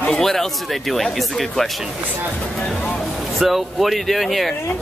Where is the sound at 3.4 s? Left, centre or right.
Centre.